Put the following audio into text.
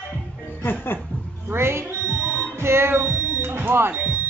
3, 2, 1.